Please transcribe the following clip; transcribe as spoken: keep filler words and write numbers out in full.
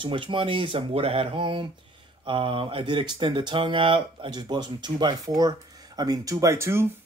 Too much money, some wood I had home. Um, I did extend the tongue out. I just bought some two by four. I mean two by two.